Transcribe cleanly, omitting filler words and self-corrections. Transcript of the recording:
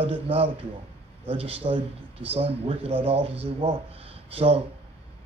That didn't matter to them. They just stayed the same wicked idolaters they were. So.